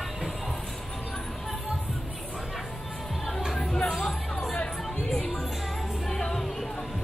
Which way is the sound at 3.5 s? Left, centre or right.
Left.